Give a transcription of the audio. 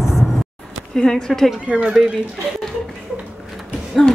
Hey, thanks for taking care of my baby.